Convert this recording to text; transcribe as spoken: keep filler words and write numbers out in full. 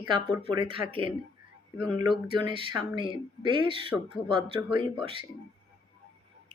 কাপড় পরে থাকেন এবং লোকজনের সামনে বেশ সভ্যভদ্র হয়েই বসেন।